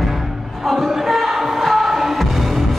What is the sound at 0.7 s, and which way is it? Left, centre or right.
Music, centre.